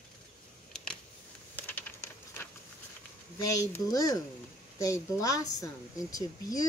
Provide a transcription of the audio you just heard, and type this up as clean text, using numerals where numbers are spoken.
They bloom, they blossom into beautiful.